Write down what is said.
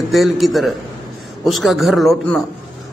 तेल की तरह उसका घर लौटना।